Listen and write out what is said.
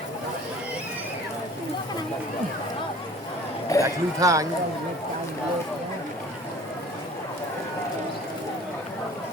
Lu tha.